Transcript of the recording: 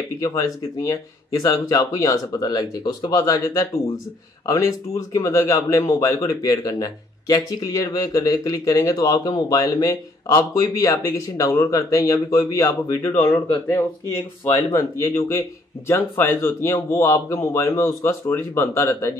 APK files कितनी है, ये सारा कुछ आपको यहाँ से पता लग जाएगा। उसके बाद आ जाता है टूल्स। अपने इस टूल्स की मदद से अपने मोबाइल को रिपेयर करना है। कैची क्लियर पे क्लिक करेंगे तो आपके मोबाइल में आप कोई भी एप्लीकेशन डाउनलोड करते हैं या भी कोई भी आप वीडियो डाउनलोड करते हैं, उसकी एक फाइल बनती है जो कि जंक फाइल्स होती हैं, वो आपके मोबाइल में उसका स्टोरेज बनता रहता है।